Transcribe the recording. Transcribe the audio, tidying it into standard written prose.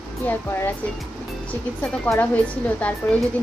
কী আর করার আছে, চিকিৎসা তো করা হয়েছিল, তারপরেও যদি।